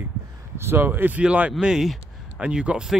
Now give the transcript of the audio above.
So if you're like me and you've got things